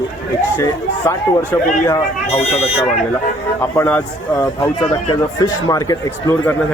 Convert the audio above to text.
160 वर्षापूर्वी हा भाऊचा धक्का बांधलेला. आपण आज भाऊचा धक्क्याचं fish market explore करण्यासाठी.